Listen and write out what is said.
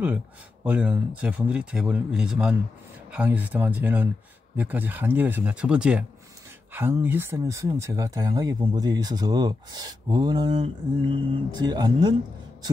올리는 제품들이 대부분이지만 항히스타민제에는 몇 가지 한계가 있습니다. 첫 번째, 항히스타민 수용체가 다양하게 분포되어 있어서 원하지 않는